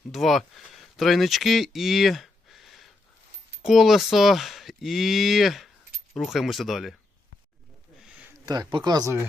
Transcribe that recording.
Два тройнички і колесо, і рухаємося далі. Так, показую.